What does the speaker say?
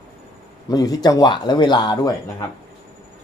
มันอยู่ที่จังหวะและเวลาด้วยนะครับ